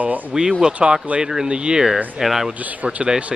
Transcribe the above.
We will talk later in the year, and I will just for today say